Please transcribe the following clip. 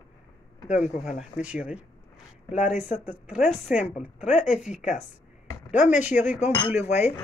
Donc voilà, mes chéris. La recette très simple, très efficace. Donc mes chéris, comme vous le voyez,